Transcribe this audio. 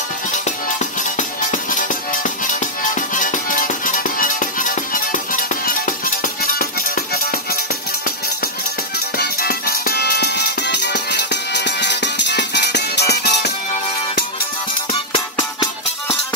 (no speech)